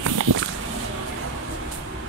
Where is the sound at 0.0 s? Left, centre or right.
Right.